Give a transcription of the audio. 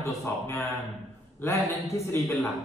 ตรวจสอบงาน และเน้นทฤษฎีเป็นหลัก